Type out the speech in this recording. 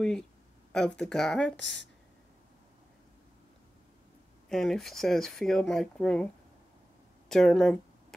Of the Gods. And it says Feel Micro Derma.